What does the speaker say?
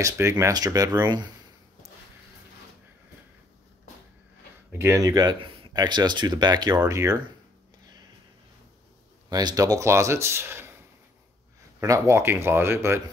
Nice big master bedroom. Again, you've got access to the backyard here. Nice double closets. They're not walk-in closet, but